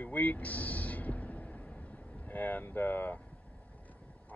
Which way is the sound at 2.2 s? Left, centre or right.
Left.